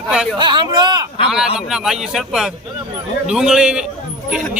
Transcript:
ટાણા ગામના માજી સરપંચ ડુંગળી.